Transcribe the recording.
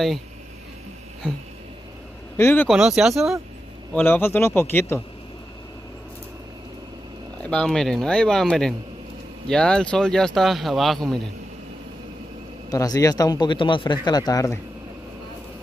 Ahí. Yo digo que con eso se hace, ¿va? O le va a faltar unos poquitos. Ahí va, miren, ahí va, miren. Ya el sol ya está abajo, miren. Pero así ya está un poquito más fresca la tarde.